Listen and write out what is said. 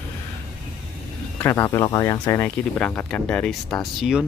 Kereta api lokal yang saya naiki diberangkatkan dari stasiun